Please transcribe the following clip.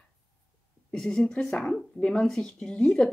Es ist interessant, wenn man sich die Lieder